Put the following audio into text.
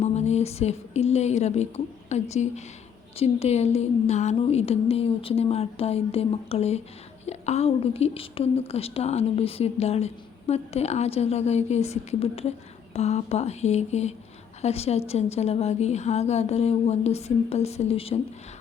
ಮನೆಯೇ ಸೇಫ್. ಇಲ್ಲೇ ಇರಬೇಕು. ಅಜ್ಜಿ ಚಿಂತೆಯಲ್ಲಿ, ನಾನೂ ಇದನ್ನೇ ಯೋಚನೆ ಮಾಡ್ತಾ ಇದ್ದೆ ಮಕ್ಕಳೇ. ಆ ಹುಡುಗಿ ಇಷ್ಟೊಂದು ಕಷ್ಟ ಅನುಭವಿಸಿದ್ದಾಳೆ. ಮತ್ತೆ ಆ ಜನರ ಕೈಗೆ ಸಿಕ್ಕಿಬಿಟ್ರೆ ಪಾಪ ಹೇಗೆ? ಹರ್ಷ ಚಂಚಲವಾಗಿ, ಹಾಗಾದರೆ ಒಂದು ಸಿಂಪಲ್ ಸೊಲ್ಯೂಷನ್.